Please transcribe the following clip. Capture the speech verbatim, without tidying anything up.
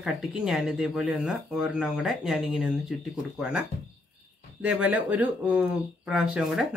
കട്ടിക്ക് ഞാൻ ഇതേപോലെ ഒന്ന് ഒരെണ്ണം കൂടെ ഞാനിങ്ങനെ ഒന്ന് ചുറ്റി കൊടുക്കുവാണ്. ഇതേപോലെ ഒരു പ്രാവശ്യം കൂടെ.